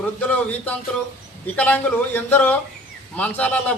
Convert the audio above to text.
వృద్ధులు, వితంతులు, వికలాంగులు ఎందరో మంచాలలో.